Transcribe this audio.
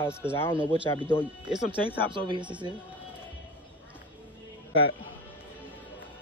Because I don't know what y'all be doing. There's some tank tops over here, sister. Got.